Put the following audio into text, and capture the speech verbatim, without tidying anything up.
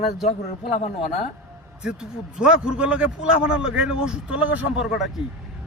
জোয়া করে পোলা বানো না। যে তুই জোয়া খুরগোর লগে পোলা বানার লগে অসুস্থ লগে সম্পর্কটা কি?